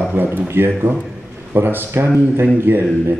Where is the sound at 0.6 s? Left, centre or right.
Right.